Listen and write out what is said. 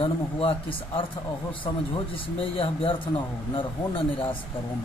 जन्म हुआ किस अर्थ अहो समझो जिसमें यह व्यर्थ न हो, नर हो न निराश करो।